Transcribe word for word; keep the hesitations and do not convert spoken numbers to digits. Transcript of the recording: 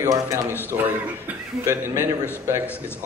Our family story, but in many respects, it's